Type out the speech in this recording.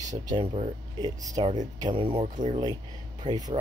September, it started coming more clearly. Pray for